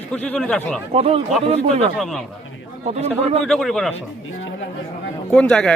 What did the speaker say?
খুশির জন্য আসলাম। কতজন পরিবার? আসলাম না আমরা। কতজন পরিবার? 20টা পরিবার আসলাম। কোন জায়গায়?